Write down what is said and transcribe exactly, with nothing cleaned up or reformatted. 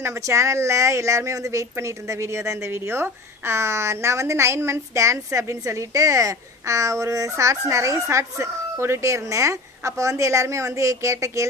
நம்ம சேனலில் எல்லாருமே வந்து வெயிட் பண்ணிட்டு இருந்த வீடியோ தான் இந்த வீடியோ. நான் வந்து nine months dance அப்படின்னு சொல்லிட்டு ஆஹ் ஒரு ஷார்ட்ஸ், நிறைய ஷார்ட்ஸ் போட்டுகிட்டே இருந்தேன். அப்போ வந்து எல்லாருமே வந்து கேட்ட கேள்வி.